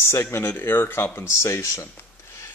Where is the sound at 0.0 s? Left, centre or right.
Left.